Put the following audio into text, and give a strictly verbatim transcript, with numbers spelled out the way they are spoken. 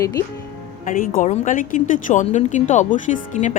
Ready. আর এই গরমকালে কিন্তু চন্দন কিন্তু অবশ্যই স্কিনে।